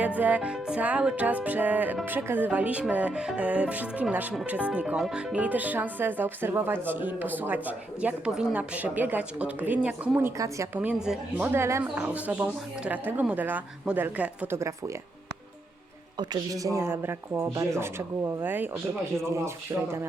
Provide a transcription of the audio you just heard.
Wiedzę cały czas przekazywaliśmy wszystkim naszym uczestnikom. Mieli też szansę zaobserwować i posłuchać, jak powinna przebiegać odpowiednia komunikacja pomiędzy modelem a osobą, która tego modela, modelkę fotografuje. Oczywiście nie zabrakło bardzo szczegółowej obróbki zdjęć, w której Damian